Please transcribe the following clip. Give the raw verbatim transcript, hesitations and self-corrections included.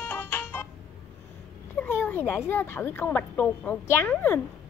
Tiếp theo thì để sẽ thử con bạch tuộc màu trắng.